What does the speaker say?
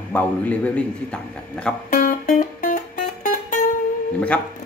เบาหรือ leveling ที่ต่างกันนะครับ เห็นไหมครับ